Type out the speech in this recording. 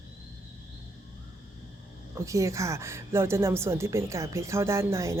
โอเคค่ะ เราจะนำส่วนที่เป็นกากเพชรเข้าด้านใน